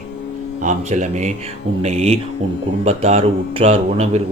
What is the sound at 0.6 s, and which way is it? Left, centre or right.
A man's voice, right.